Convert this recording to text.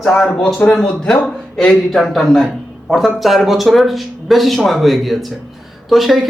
4 বছরের মধ্যেও এই রিটার্নটা নাই, অর্থাৎ 4 বছরের বেশি সময় হয়ে গিয়েছে। তো সেই